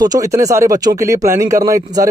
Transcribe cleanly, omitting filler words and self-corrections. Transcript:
सोचो इतने सारे बच्चों के लिए प्लानिंग करना, इतने सारे।